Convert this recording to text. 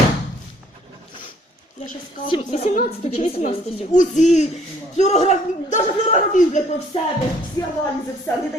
Я щас скажу. 18 чи 18? УЗІ, флюорографію, даже флюорографію, блядь, про все, блядь, всі аналізи, все, не.